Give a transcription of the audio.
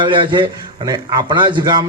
રહ્યા છે અને આપણા જ ગામ.